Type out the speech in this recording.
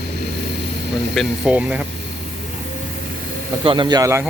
มันเป็นโฟมนะครับ แล้วก็น้ำยาล้างห้อง